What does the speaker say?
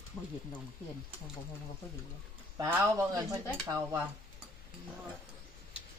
บ่เย็นลงขึ้นบ่ห่มก็พอดี เปล่าบ่เอิ้นเพิ่นกินข้าวบ่